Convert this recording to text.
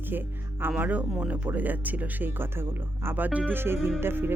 দেখে আমারও মনে পড়ে যাচ্ছিল সেই কথাগুলো। আবার যদি সেই দিনটা ফিরে।